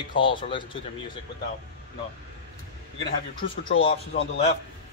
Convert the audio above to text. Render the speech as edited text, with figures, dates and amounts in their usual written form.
Calls or listen to their music without, you know. You're gonna have your cruise control options on the left.